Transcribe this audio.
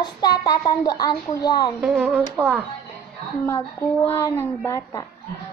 Basta tatandaan ko yan. Ako ah. Magkuha ng bata.